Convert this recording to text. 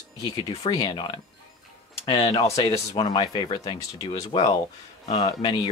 He could do freehand on it. And I'll say this is one of my favorite things to do as well. Many